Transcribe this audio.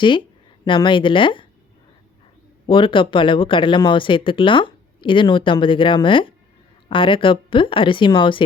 நம்ம இதில் 1 கப் அளவு கடலை மாவு சேர்த்துக்கலாம். இது 150 கிராமு. அரை கப்பு அரிசி மாவு.